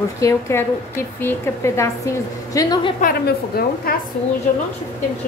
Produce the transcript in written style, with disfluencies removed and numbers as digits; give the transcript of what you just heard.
Porque eu quero que fique pedacinhos. Gente, não repara, meu fogão tá sujo, eu não tive tempo de